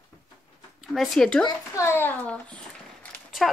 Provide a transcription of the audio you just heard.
Hvad siger du? Det tror jeg også.